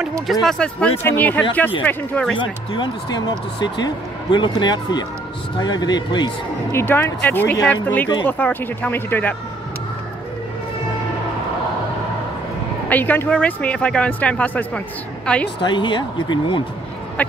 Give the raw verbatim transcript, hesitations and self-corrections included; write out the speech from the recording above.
To walk just past those plinths and you have just threatened to arrest me. Do you, Do you understand what I've just said to you? We're looking out for you. Stay over there, please. You don't actually It's for your own have the legal well-being. authority to tell me to do that. Are you going to arrest me if I go and stand past those plinths? Are you? Stay here. You've been warned.